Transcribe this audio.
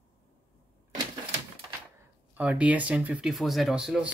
A DS1054Z oscilloscope.